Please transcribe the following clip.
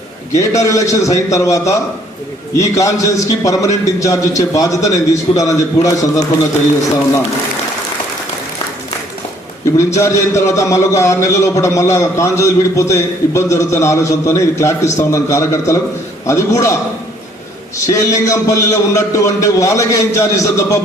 Greater elections అయిన తర్వాత ఈ కాన్స్టిట్యుయెన్సీకి పర్మనెంట్ ఇన్ఛార్జ్ ఇచ్చే బాధ్యత నేను తీసుకుంటానని చెప్పి కూడా ఈ సందర్భంగా తెలియజేస్తా ఉన్నాను. ఇప్పుడు ఇన్ఛార్జ్ అయిన తర్వాత మళ్ళీ ఒక 6 నెలల లోపల మళ్ళీ కాన్స్టిట్యుయెన్సీ విడిపోతే ఇబ్బంది జరుగుతున్న ఆలోచనతోనే ఇది క్లారిటీ ఇస్తా ఉన్నాను కార్యకర్తలకు. అది కూడా శేరిలింగంపల్లిలో ఉన్నటువంటి వాళ్ళకే ఇన్ఛార్జ్ ఇస్తారు తప్ప.